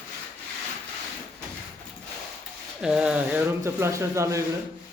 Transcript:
ह्या रूमचं प्लास्टर चालू आहे इकडं.